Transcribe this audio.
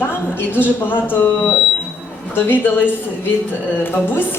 Там і дуже багато довідались від бабусі.